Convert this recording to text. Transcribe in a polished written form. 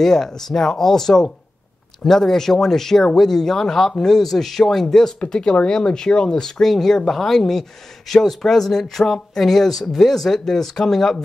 Is. Now, also, another issue I wanted to share with you, Yonhap News is showing this particular image here on the screen here behind me, shows President Trump and his visit that is coming up.